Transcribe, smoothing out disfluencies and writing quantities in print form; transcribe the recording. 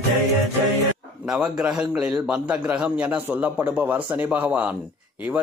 நவக்கிரகங்களில் மந்த கிரகம் என சொல்லப்படுபவர் சனி பகவான். இவர்.